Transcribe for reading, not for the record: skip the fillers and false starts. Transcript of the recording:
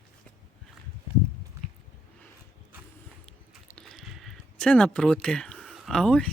Це напроти. А ось.